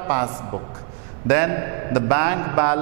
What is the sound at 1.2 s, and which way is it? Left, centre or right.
Mantra, centre.